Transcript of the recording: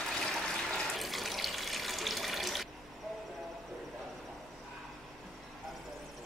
(no speech)